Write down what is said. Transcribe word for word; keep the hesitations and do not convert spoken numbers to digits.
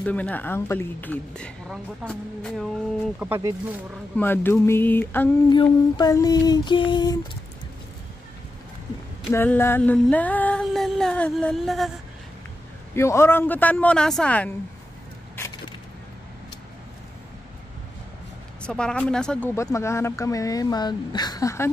Dumi na ang paligid. Orangutan yung kapatid mo. Orangutan. Madumi ang iyong paligid. La la la la la la la la. Yung orangutan mo nasaan? So para kami nasa gubat, maghahanap kami, mag